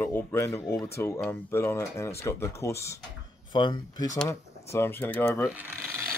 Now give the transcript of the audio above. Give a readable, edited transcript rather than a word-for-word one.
Random orbital bit on it, and it's got the coarse foam piece on it. So I'm just going to go over it.